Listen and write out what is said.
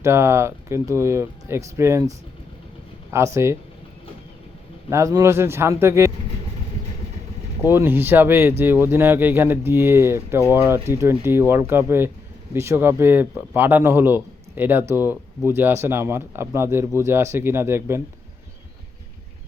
একটা কিন্তু এক্সপিরিয়েন্স আছে। নাজমুল হোসেন শান্তকে কোন হিসাবে যে অধিনায়ক এইখানে দিয়ে একটা টি-20 ওয়ার্ল্ড কাপে, বিশ্বকাপে পাঠানো হলো, এটা তো বুঝে আসে না আমার। আপনাদের বুঝে আসে কিনা দেখবেন।